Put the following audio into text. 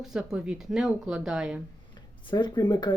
Заповіт не укладає. В церкві.